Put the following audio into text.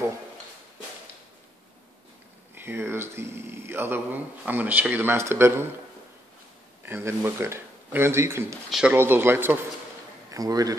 Here's the other room. I'm going to show you the master bedroom, and then we're good. Lorenzo, you can shut all those lights off, and we're ready to.